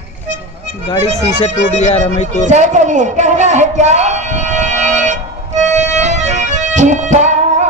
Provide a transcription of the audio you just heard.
गाड़ी शीशे टूट गया यार, हमें तो। चलिए, कहना है क्या कि।